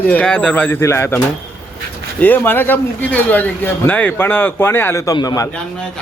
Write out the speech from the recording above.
કયા દરવાજેથી લાયા તમે? એ મને કાં મૂકી દેજો આ જગ્યાએ. નહીં, પણ કોને આલ્યો તમને માલ?